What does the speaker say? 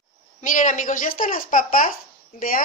Miren amigos, ya están las papas, vean.